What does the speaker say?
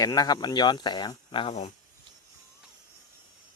ห็นนะครับ มันย้อนแสงนะครับผม